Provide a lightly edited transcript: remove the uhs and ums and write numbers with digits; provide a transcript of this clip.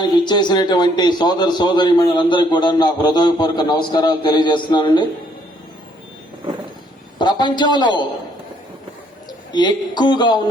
ఇచ్చేసినటువంటి సోదర సోదరీమణులందరికీ కూడా నా హృదయపూర్వక నమస్కారాలు తెలియజేస్తున్నానండి. ప్రపంచంలో ఎక్కువగా ఉన్న